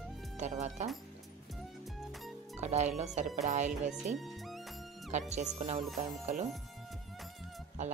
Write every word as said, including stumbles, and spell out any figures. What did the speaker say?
తర్వాత కడాయిలో సరిపడా ఆయిల్ వేసి కట్ చేసుకున్న ఉల్లిపాయ ముక్కలు.